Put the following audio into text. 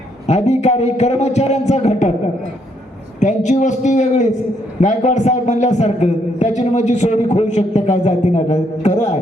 अधिकारी कर्मचाऱ्यांचा घटक, त्यांची वस्ती वेगळीच. गायकवाड साहेब म्हणल्यासारखं त्याची माझी सोयरीक होऊ शकते काय जाती नाही, खरं आहे.